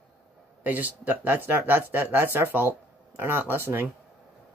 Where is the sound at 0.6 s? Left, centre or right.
Right.